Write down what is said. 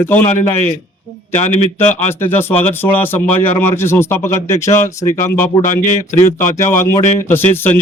धडकावून आलेला आहे. त्यानिमित्त आज त्याचा स्वागत सोहळा संभाजी आरमारचे संस्थापक अध्यक्ष श्रीकांत बापू डांगे, श्री तात्या वाघमोडे तसेच संजय.